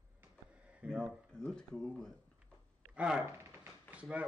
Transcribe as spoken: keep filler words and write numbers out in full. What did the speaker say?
You know. It looked cool, but All right. So that.